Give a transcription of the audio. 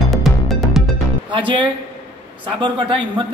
આજે સાબરકાંઠા હિંમત.